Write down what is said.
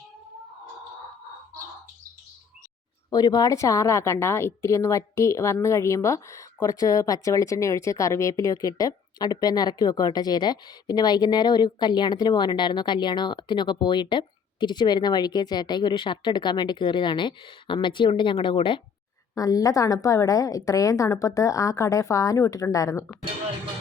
ഒരുപാട് ചാറാക്കണ്ട, ഇത്തിരി ഒന്ന് വറ്റി വന്ന് കഴിയുമ്പോൾ കുറച്ച് പച്ച വെളിച്ചെണ്ണ ഒഴിച്ച് കറിവേപ്പിലയൊക്കെ ഇട്ട് അടുപ്പേന്ന് ഇറക്കി വെക്കുക കേട്ടോ ചെയ്തത്. പിന്നെ വൈകുന്നേരം ഒരു കല്യാണത്തിന് പോകാനുണ്ടായിരുന്നു. കല്യാണത്തിനൊക്കെ പോയിട്ട് തിരിച്ച് വരുന്ന വഴിക്ക് ചേട്ടായിക്ക് ഒരു ഷർട്ട് എടുക്കാൻ വേണ്ടി കയറിയതാണ്. അമ്മച്ചിയുണ്ട് ഞങ്ങളുടെ കൂടെ. നല്ല തണുപ്പാണ് ഇവിടെ. ഇത്രയും തണുപ്പത്ത് ആ കടയിൽ ഫാനും ഇട്ടിട്ടുണ്ടായിരുന്നു.